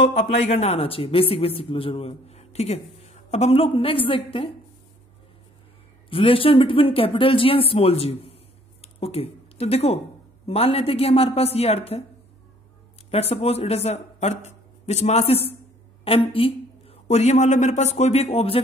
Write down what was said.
Apply करना आना चाहिए, बेसिक बेसिक जो है, ठीक है। अब हम लोग नेक्स्ट देखते हैं relation between capital G and small g. Okay, तो देखो मान लेते हैं कि हमारे पास ये अर्थ है, let suppose it is a earth which mass is me, और ये मान लो मेरे पास कोई भी एक ऑब्जेक्ट।